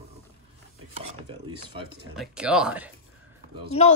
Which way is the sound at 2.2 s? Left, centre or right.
Centre.